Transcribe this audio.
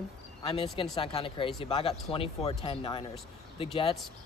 I mean, it's going to sound kind of crazy, but I got 24-10 Niners. The Jets,